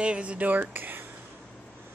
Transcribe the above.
Dave is a dork.